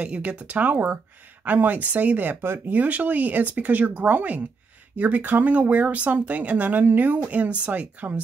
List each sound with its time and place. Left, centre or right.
0.0 s speech: right
2.4 s speech: right
2.7 s speech: right